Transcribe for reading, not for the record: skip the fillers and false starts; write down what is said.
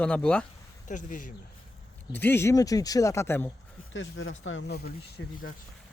Ona była? Też dwie zimy. Dwie zimy, czyli 3 lata temu. I też wyrastają nowe liście, widać.